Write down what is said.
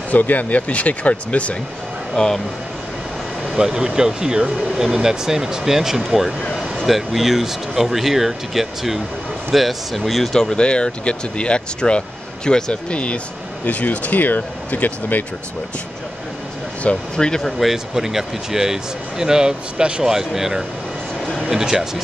So again, the FPGA card's missing, but it would go here, and then that same expansion port that we used over here to get to this, and we used over there to get to the extra QSFPs, is used here to get to the matrix switch. So three different ways of putting FPGAs in a specialized manner into chassis.